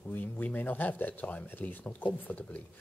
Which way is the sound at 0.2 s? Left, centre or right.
Left.